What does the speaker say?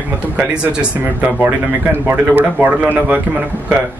మొత్తం కలీజ్ వచ్చేస్తుంది మీకు బాడీలో మీకు. అండ్ బాడీలో కూడా బార్డర్ లో ఉన్న వర్క్ మనకు ఒక